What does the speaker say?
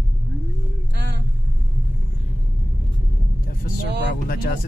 Etia first para ulai ja ase.